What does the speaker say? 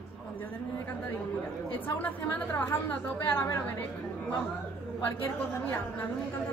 Cuando yo terminé de cantar digo, mira, he estado una semana trabajando a tope, ahora me lo merezco. Vamos, cualquier cosa, mira, a mí me encanta.